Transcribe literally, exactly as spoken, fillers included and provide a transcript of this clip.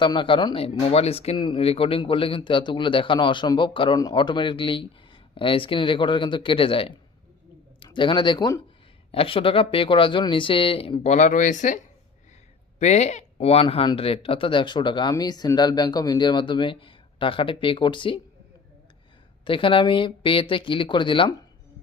না, কারণ mobile screen recording করলে কিন্তু এতগুলো দেখানো অসম্ভব, কারণ automatically screen recorder কিন্তু কেটে যায়। তো এখানে দেখুন, একশো টাকা পে করার জন্য নিচে বলা রয়েছে pay one hundred, অর্থাৎ একশো টাকা। আমি central bank of ইন্ডিয়ার মাধ্যমে টাকাটি পে করছি। তো এখানে আমি পেতে ক্লিক করে দিলাম।